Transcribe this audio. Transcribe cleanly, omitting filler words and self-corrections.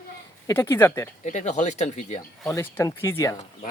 এটা কি জাতের? এটা একটা হলস্টাইন ফ্রিজিয়ান। Holstein Friesian.